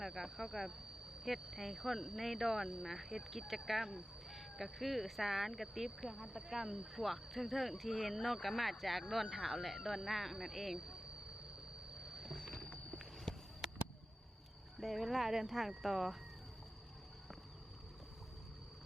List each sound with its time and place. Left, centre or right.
0.0 s speech: centre
6.9 s speech: centre
10.8 s speech: centre
11.9 s vehicle: centre
12.7 s a sound: left
14.8 s speech: centre